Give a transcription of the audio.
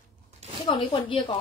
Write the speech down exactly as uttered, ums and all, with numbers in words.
Thế còn cái quần kia có.